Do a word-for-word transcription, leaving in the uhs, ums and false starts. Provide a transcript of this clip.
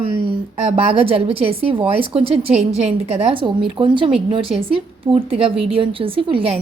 బాగా జలుబు చేసి వాయిస్ కొంచెం చేంజ్ అయింది కదా, సో మీరు కొంచెం ఇగ్నోర్ చేసి పూర్తిగా వీడియోని చూసి ఫుల్గా.